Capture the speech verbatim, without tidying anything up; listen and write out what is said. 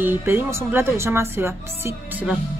Y pedimos un plato que se llama Sebapsi, Sebap,